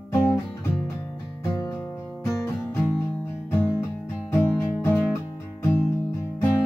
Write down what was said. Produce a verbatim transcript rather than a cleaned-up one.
(no speech)